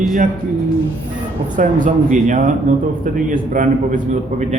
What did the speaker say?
Jak powstają zamówienia, no to wtedy jest brany powiedzmy odpowiednia